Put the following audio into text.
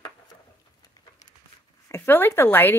I feel like the lighting